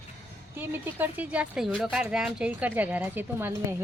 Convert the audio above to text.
ती मी तिकडची जास्त व्हिडिओ काढते, आमच्या इकडच्या घराचे तुम्हाला मी.